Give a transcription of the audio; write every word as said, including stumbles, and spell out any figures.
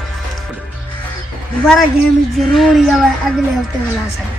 दोबारा गेम जरूर ही आवे अगले हफ्ते वाला।